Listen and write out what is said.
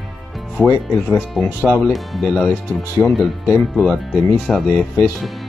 Fue el responsable de la destrucción del templo de Artemisa de Éfeso.